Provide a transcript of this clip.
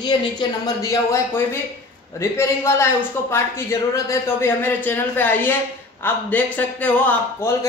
नीचे नंबर दिया हुआ है, कोई भी रिपेयरिंग वाला है उसको पार्ट की जरूरत है तो भी हमारे चैनल पे आइए, आप देख सकते हो, आप कॉल।